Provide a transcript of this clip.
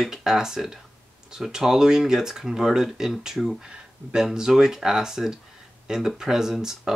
Acid. So toluene gets converted into benzoic acid in the presence